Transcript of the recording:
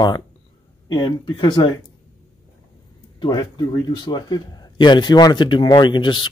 And because do I have to do redo selected? Yeah, and if you wanted to do more, you can just